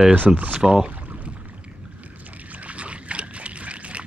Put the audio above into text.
Since it's fall.